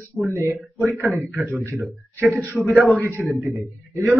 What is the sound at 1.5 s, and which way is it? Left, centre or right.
A man's voice, right.